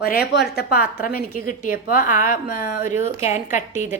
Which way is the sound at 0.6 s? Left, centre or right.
Left.